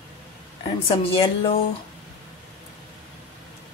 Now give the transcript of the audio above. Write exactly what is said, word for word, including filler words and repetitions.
and some yellow.